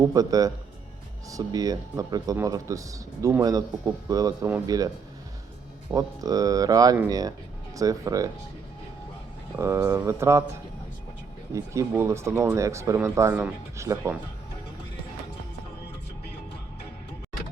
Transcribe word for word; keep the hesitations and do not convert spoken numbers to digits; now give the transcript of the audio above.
Купите собі, наприклад, може, хтось думає над покупкою електромобіля. От е, реальні цифри е, витрат, які були встановлені експериментальним шляхом.